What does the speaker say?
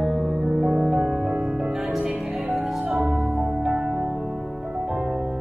Now take it over the top.